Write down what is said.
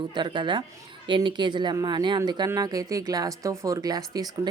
అడుగుతారు కదా ఎన్ని కేజీలు అమ్మా అని. అందుకని నాకైతే ఈ గ్లాస్తో 4 గ్లాస్ తీసుకుంటే.